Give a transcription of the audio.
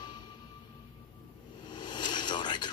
I thought I could.